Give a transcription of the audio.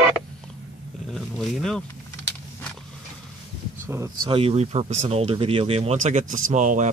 And what do you know? So that's how you repurpose an older video game. Once I get the small